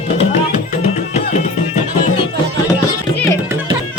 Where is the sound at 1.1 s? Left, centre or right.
Left.